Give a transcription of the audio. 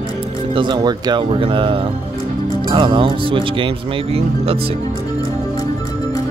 If it doesn't work out, we're gonna, I don't know, switch games maybe. Let's see.